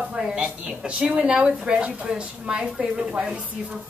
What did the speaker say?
Players. That's you. She went out with Reggie Bush, my favorite wide receiver.